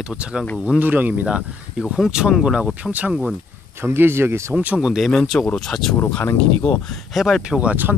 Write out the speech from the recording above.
도착한 그 운두령입니다. 이거 홍천군하고 평창군 경계 지역에서 홍천군 내면 쪽으로 좌측으로 가는 길이고 해발표가